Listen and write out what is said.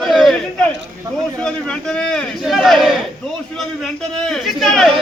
దోషులను వెంటనే, దోషులను వెంటనే.